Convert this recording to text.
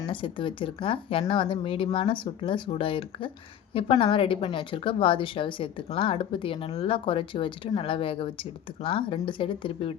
எண்ணெய் சேர்த்து வச்சுருக்கேன். எண்ணெய் வந்து மீடியமான சூட்டில் சூடாக இருக்குது. இப்போ நம்ம ரெடி பண்ணி வச்சுருக்க பாதுஷாவை சேர்த்துக்கலாம். அடுப்பு தீயை நல்லா குறைச்சி வச்சுட்டு நல்லா வேக வச்சு எடுத்துக்கலாம். ரெண்டு சைடு திருப்பி விட்டு.